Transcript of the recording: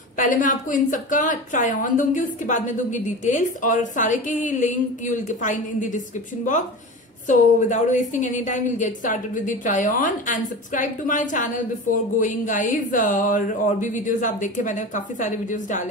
पहले मैं आपको इन सबका ट्राई ऑन दूंगी, उसके बाद मैं दूंगी डिटेल्स और सारे के ही link you will find in the description box. So without wasting any time, we'll get started with the try on and subscribe to my channel before going guys. और भी वीडियोस आप देखें, मैंने काफी सारे वीडियोस डाले।